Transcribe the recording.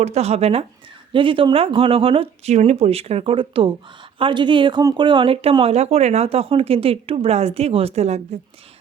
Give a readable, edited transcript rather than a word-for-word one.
করতে হবে না, যদি তোমরা ঘন ঘন চিরুনি পরিষ্কার করো তো। আর যদি এরকম করে অনেকটা ময়লা করে নাও তখন কিন্তু একটু ব্রাশ দিয়ে ঘষতে লাগবে।